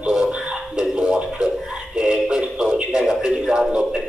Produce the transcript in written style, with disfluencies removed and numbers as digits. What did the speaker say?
Del MUOS. Questo ci tengo a precisarlo.